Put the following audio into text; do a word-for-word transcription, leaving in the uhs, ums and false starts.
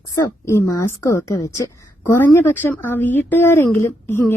So ഈ മാസ്കോ ഒക്കെ വെച്ച് കുറഞ്ഞ പക്ഷം ആ വീട്ടുകാരെങ്കിലും ഇങ്ങനെ.